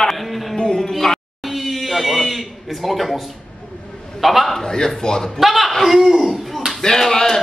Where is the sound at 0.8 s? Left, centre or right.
Centre.